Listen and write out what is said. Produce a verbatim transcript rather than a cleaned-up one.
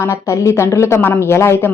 మన తల్లిదండ్రులతో మనం ఎలా అయితే.